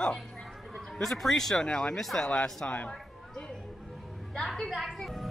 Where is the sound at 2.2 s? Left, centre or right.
Centre.